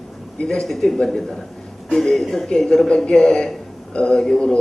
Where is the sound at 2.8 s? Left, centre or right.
Left.